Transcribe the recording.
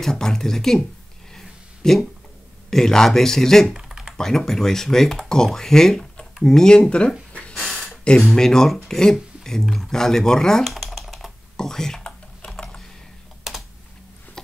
Esta parte de aquí. Bien, el ABCD. Bueno, pero eso es coger mientras es menor que, en lugar de borrar, coger.